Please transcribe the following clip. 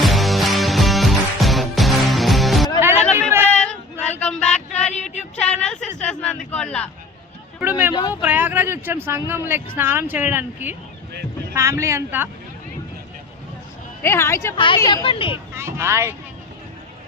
Hello people, welcome back to our YouTube channel Sisters Nandikolla. ఇప్పుడు మేము ప్రయాగ్రాజ్ వచ్చాం సంగం lake స్నానం చేయడానికి, ఫ్యామిలీ అంతా. ఏ హాయ్ చెప్పండి. చెప్పండి. హాయ్.